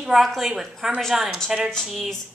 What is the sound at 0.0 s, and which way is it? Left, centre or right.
A woman's voice, centre.